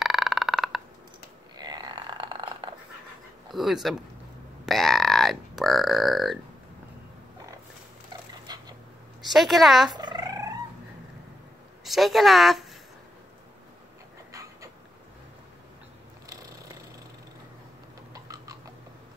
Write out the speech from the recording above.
Who's a bad bird? Shake it off. Shake it off.